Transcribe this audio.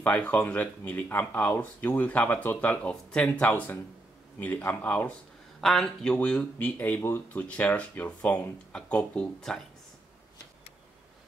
500 milliamp hours, you will have a total of 10,000 milliamp hours, and you will be able to charge your phone a couple times.